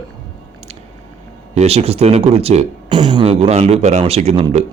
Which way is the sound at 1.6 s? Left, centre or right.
Right.